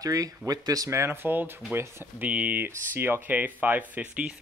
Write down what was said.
With this manifold, with the CLK 550